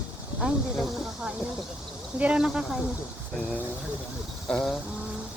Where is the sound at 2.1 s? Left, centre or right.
Centre.